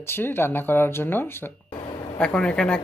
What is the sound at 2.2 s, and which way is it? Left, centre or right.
Speech, centre.